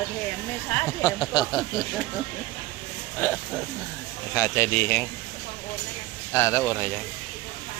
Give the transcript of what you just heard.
แถมไหมคะแถม ค่าใจดีแฮง แล้วโอนให้ยัง